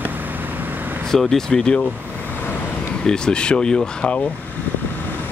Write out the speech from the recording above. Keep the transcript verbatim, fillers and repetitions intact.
So this video is to show you how.